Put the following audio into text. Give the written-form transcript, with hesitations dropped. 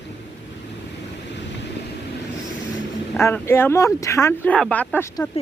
আর এমন ঠান্ডা বাতাসটাতে।